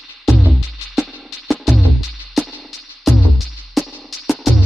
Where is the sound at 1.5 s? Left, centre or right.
Centre.